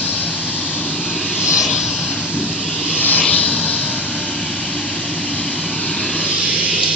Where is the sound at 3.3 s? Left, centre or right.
Left.